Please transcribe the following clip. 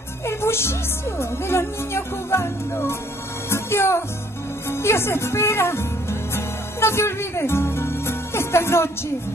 El bullicio de los niños jugando. Dios, Dios espera. No te olvides que esta noche.